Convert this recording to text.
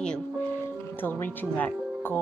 Until reaching that